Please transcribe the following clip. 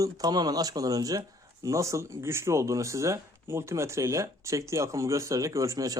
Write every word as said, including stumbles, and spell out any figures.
Tamamen açmadan önce nasıl güçlü olduğunu size multimetre ile çektiği akımı göstererek ölçmeye çalışacağım.